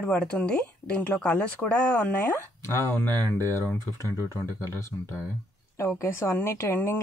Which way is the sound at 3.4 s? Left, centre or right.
Left.